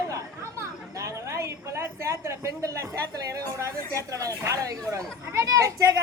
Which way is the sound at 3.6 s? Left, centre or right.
Right.